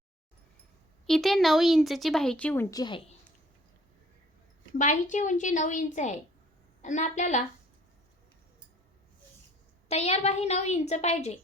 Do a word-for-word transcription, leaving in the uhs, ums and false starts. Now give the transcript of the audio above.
इथे नऊ इंचची बाहीची उंची आहे. बाहीची उंची नऊ इंच आहे आणि आपल्याला तयार बाही नऊ इंच पाहिजे.